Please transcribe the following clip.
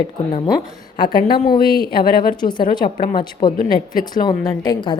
పెట్టుకున్నాము. అఖండ మూవీ ఎవరెవరు చూసారో చెప్పడం మర్చిపోద్దు. నెట్ఫ్లిక్స్లో ఉందంటే ఇంకా.